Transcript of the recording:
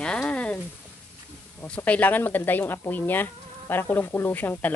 Yan. O, so, kailangan maganda yung apoy niya para kulong-kulo siyang talaga.